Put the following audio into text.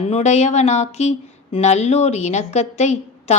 தன்னுடையவனாக்கி நல்லோர் இணக்கத்தைத்.